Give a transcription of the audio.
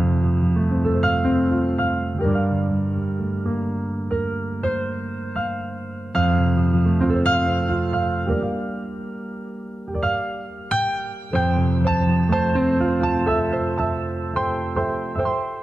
(no speech)